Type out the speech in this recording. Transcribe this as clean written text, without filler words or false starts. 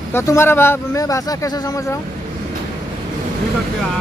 तो तुम्हारा मैं भाषा कैसे समझ रहा हूँ?